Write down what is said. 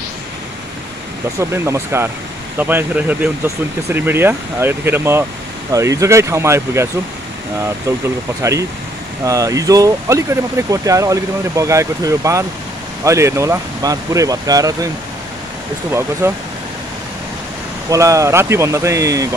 दर्शकवृन्द नमस्कार, तपाईँ यतिखेर हेर्दै हुनुहुन्छ सुनकेशरी मिडिया। यतिखेर म हिजोकै ठाउँमा आइपुगेको छु, चौचोलको पछाडि। हिजो अलिकति मात्रै कोट्याएर अलिकति मात्रै बगाएको थियो यो बाँध। अहिले हेर्नुहोला, बाँध पुरै भत्काएर चाहिँ यस्तो भएको छ। खोला रातिभन्दा चाहिँ।